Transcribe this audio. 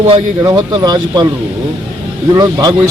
ಗಣಹೊತ್ತ ರಾಜ್ಯಪಾಲರು ಇದರೊಳಗೆ ಭಾಗವಹಿಸಿ.